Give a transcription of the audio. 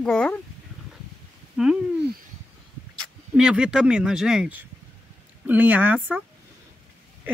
Agora. Minha vitamina, gente. Linhaça.